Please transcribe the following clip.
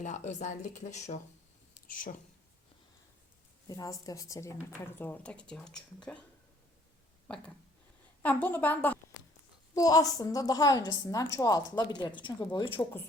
Özellikle şu. Şu. Biraz göstereyim, yukarı doğru da gidiyor çünkü. Bakın. Yani bunu ben daha, bu aslında daha öncesinden çoğaltılabilirdi. Çünkü boyu çok uzun.